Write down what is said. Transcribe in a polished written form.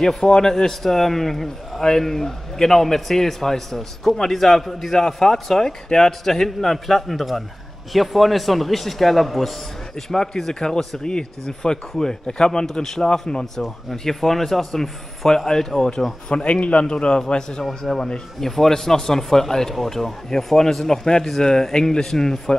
Hier vorne ist ein, genau, Mercedes heißt das. Guck mal, dieser Fahrzeug, der hat da hinten einen Platten dran. Hier vorne ist so ein richtig geiler Bus. Ich mag diese Karosserie, die sind voll cool. Da kann man drin schlafen und so. Und hier vorne ist auch so ein voll alt Auto. Von England oder weiß ich auch selber nicht. Hier vorne ist noch so ein voll alt Auto. Hier vorne sind noch mehr diese englischen voll